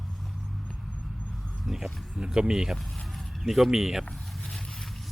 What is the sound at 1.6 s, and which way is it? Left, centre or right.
Speech, centre.